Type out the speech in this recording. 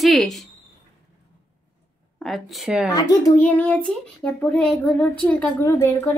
আচ্ছা, আগে ধুয়ে নিয়েছি, এরপরে এগুলোর ছিলকাগুলো বের করে।